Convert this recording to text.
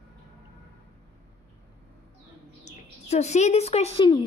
So see this question.